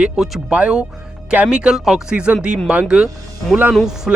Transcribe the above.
اچ bio chemical oxygen دی منگ ملاں نوں۔